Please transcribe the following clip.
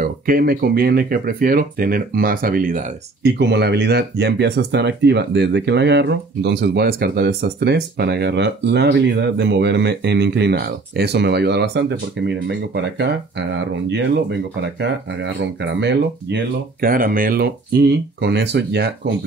¿Qué me conviene? ¿Qué prefiero? Tener más habilidades. Y como la habilidad ya empieza a estar activa desde que la agarro, entonces voy a descartar estas tres para agarrar la habilidad de moverme en inclinado. Eso me va a ayudar bastante porque miren, vengo para acá, agarro un hielo, vengo para acá, agarro un caramelo, hielo, caramelo y con eso ya completé.